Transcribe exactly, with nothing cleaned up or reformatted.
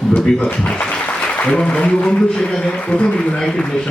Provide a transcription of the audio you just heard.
বৃহৎ ভাষা। এবং বঙ্গবন্ধু সেখানে প্রথম ইউনাইটেড নেশন।